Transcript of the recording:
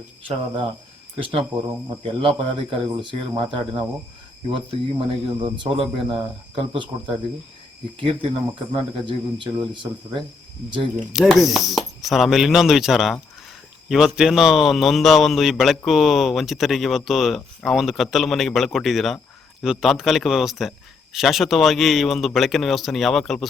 ಅಧ್ಯಕ್ಷರಾದ ಕೃಷ್ಣಪ್ಪ ಅವರು ಮತ್ತು ಎಲ್ಲ ಪದಾಧಿಕಾರಿಗಳು ಸೇರಿ ಮಾತಾಡಿ ನಾವು ಇವತ್ತು ಈ ಮನೆಗೆ ಒಂದೊಂದು ಸೌಲಭ್ಯನ ಕಲ್ಪಿಸ್ಕೊಡ್ತಾ ಇದ್ದೀವಿ. ಈ ಕೀರ್ತಿ ನಮ್ಮ ಕರ್ನಾಟಕ ಜೈ ಭೀಮ್ ಚಳುವಳಿ ಸಲ್ತದೆ. ಜೈ ಭೀಮ್. ಜೈ ಭೀಮ್. ಸರ್, ಆಮೇಲೆ ಇನ್ನೊಂದು ವಿಚಾರ, ಇವತ್ತೇನೋ ನೊಂದ ಒಂದು ಈ ಬೆಳಕು ವಂಚಿತರಿಗೆ ಇವತ್ತು ಆ ಒಂದು ಕತ್ತಲು ಮನೆಗೆ ಬೆಳಕು ಕೊಟ್ಟಿದ್ದೀರಾ. ಇದು ತಾತ್ಕಾಲಿಕ ವ್ಯವಸ್ಥೆ. ಶಾಶ್ವತವಾಗಿ ಈ ಒಂದು ಬೆಳಕಿನ ವ್ಯವಸ್ಥೆನ ಯಾವಾಗ ಕಲ್ಪಿಸ್